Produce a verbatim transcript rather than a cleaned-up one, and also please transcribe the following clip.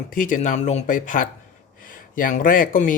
ที่จะนำลงไปผัด อย่างแรกก็มี